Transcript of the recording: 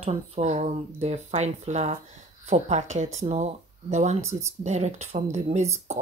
One for the fine flour for packets, no, the ones it's direct from the maize.